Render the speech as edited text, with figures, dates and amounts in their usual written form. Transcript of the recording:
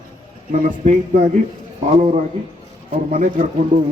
ನನ್ನ ಸ್ನೇಹಿತನಾಗಿ, ಫಾಲೋವರ್ ಆಗಿ ಅವ್ರ ಮನೆ ಕರ್ಕೊಂಡು.